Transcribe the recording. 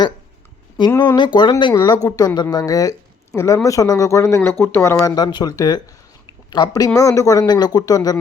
இன்னொன்று, குழந்தைங்களெல்லாம் கூப்பிட்டு வந்திருந்தாங்க. எல்லாருமே சொன்னாங்க குழந்தைங்கள கூப்பிட்டு வர வேண்டாம்னு சொல்லிட்டு. அப்படியுமே வந்து குழந்தைங்கள கூப்பிட்டு வந்திருந்தாங்க.